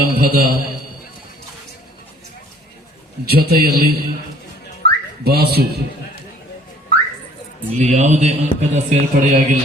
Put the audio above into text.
ಆರಂಭದ ಜೊತೆಯಲ್ಲಿ ಬಾಸು. ಇಲ್ಲಿ ಯಾವುದೇ ಅಂಕದ ಸೇರ್ಪಡೆಯಾಗಿಲ್ಲ.